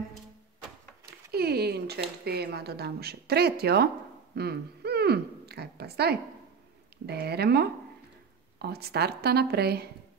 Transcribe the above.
In če dvema dodamo še tretjo, kaj pa zdaj? Beremo od starta naprej.